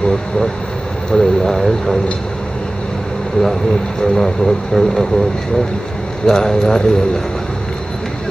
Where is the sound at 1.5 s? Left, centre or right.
Centre.